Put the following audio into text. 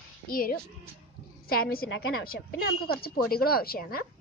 ഈ ഒരു സാൻഡ്വിച്ച് ഉണ്ടാക്കാൻ ആവശ്യം. പിന്നെ നമുക്ക് കുറച്ച് പൊടികളും ആവശ്യമാണ്.